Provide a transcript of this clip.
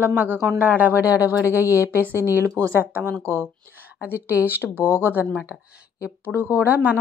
మగ్గకుండా అడవడి అడవడిగా ఏపేసి నీళ్ళు పోసేస్తామనుకో, అది టేస్ట్ బాగోదన్నమాట. ఎప్పుడు కూడా మనం.